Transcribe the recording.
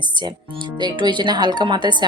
এসছে। তো একটু ওই জন্য হালকা মাথায়।